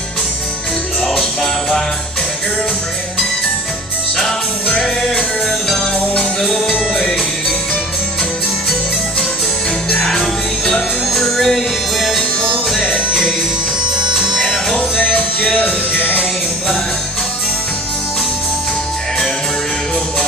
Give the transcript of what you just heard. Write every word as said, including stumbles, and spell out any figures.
Lost my wife and a girlfriend somewhere along the way. I'll be bucking parade when they pull that gate, and I hope that judge ain't blind. Amarillo.